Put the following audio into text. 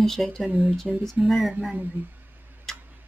Shaitanir Rajim. Bismillahir Rahmanir Rahim.